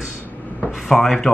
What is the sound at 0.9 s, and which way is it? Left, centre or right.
Speech, centre.